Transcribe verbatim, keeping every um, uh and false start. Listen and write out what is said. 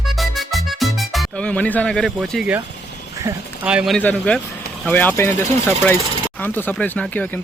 તો અમે મનીષાના ઘરે પહોંચી ગયા. હા, એ મનીષાનું ઘર. હવે આપે એને દેશું સરપ્રાઈઝ. આમ તો સરપ્રાઈઝ ના કહેવાય, કેમ.